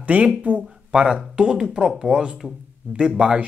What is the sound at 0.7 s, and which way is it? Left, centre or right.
A man's voice, centre.